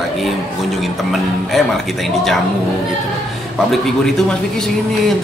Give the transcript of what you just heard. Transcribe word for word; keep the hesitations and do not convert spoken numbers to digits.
Lagi ngunjungin temen, eh malah kita yang dijamu gitu. Public figure itu Mas Vicky sini.